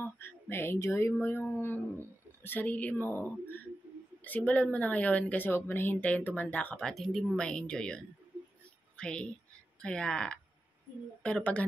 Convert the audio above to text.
Ma-enjoy mo yung sarili mo. Simulan mo na ngayon kasi wag mo na hintayin tumanda ka pa at hindi mo ma-enjoy yun. Okay? Kaya, pero pag